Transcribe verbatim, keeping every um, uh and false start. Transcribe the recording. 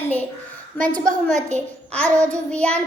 మంచి బహుమతి. ఆ రోజు వియాన్.